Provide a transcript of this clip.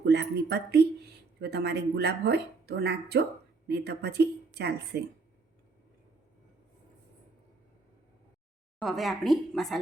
ગુલાબની પત્તી. જો તમારે ગુલાબ હોય તો નાખજો, નહીં તો પછી ચાલશે. હવે આપણી મસાલા.